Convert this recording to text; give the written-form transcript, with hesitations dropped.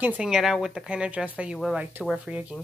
Quinceañera with the kind of dress that you would like to wear for your quinceañera.